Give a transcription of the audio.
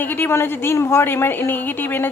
Negative energy দিনভর negative energy.